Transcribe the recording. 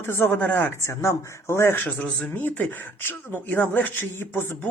Автоматизована реакція. Нам легше зрозуміти, ну, і нам легше її позбутися.